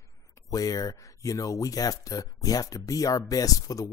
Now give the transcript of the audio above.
where, you know, we have to be our best for the